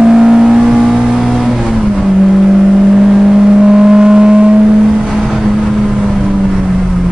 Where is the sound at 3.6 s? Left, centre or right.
Centre.